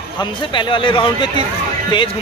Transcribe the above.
हमसे पहले वाले राउंड पे इतनी तेज।